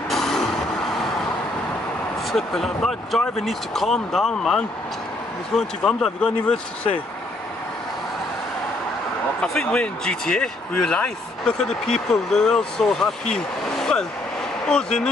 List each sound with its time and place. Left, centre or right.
0.1 s vehicle: centre
2.3 s speech: centre
9.4 s speech: centre